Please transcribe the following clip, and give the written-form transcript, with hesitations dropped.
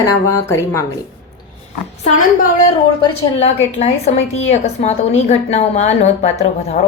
બનાવવા કરી માંગણી. સાણંદ બાવળા રોડ પર છેલ્લા કેટલાય સમયથી અકસ્માતોની ઘટનાઓમાં નોંધપાત્ર વધારો.